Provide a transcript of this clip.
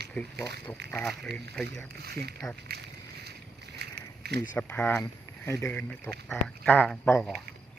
คือบ่อตกปลาเรือนพญาฟิชชิ่งครับ มีสะพานให้เดินไปตกปลากลางบ่อ